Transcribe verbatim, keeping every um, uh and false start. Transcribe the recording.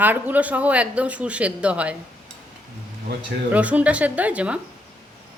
হাড়গুলো সহ একদম সুসেদ্ধ হয়। আবার ছেড়ে রসুনটা সেদ্ধ হয়েছে মা?